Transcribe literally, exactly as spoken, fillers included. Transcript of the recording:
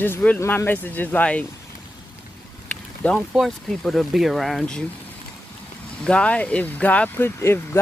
Just really, my message is like, don't force people to be around you. God, if God put, if God.